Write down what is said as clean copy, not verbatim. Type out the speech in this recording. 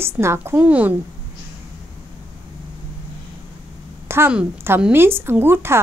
नाखून। Thumb, thumb means अंगूठा।